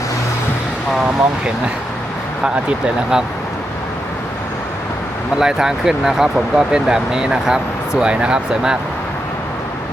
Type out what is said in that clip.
มองเห็น พระอาทิตย์เลยนะครับ มันลายทางขึ้นนะครับ ผมก็เป็นแบบนี้นะครับ สวยนะครับ สวยมาก